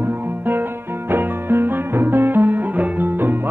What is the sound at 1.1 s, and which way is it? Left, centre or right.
Music, right.